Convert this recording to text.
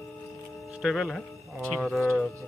Stable है और।